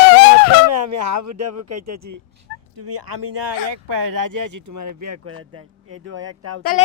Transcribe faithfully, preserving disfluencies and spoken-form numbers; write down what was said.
তোমার প্রেমে আমি হাবু ডাবু খাইতেছি। তুমি আমি না এক পায়ে রাজি আছি তোমার বিয়ে করার দায়। এই দু একটা। তাহলে।